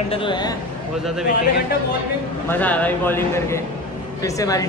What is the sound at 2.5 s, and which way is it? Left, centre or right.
A man's voice, centre.